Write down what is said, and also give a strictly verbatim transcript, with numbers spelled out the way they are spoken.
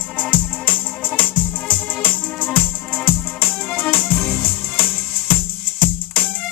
(no speech)